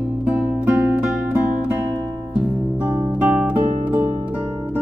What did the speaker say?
(no speech)